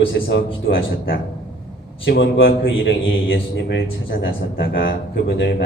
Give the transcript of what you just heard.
곳에서 기도하셨다. 시몬과 그 일행이 예수님을 찾아 나섰다가 그분을